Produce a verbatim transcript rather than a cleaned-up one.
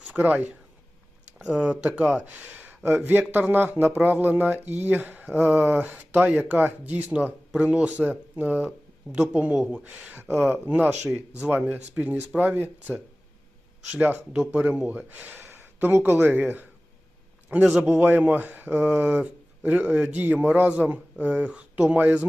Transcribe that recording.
Вкрай е, така е, векторна, направлена і е, та, яка дійсно приносить е, допомогу е, нашій з вами спільній справі, це шлях до перемоги. Тому, колеги, не забуваємо, е, р- е, діємо разом. Е, Хто має змогу,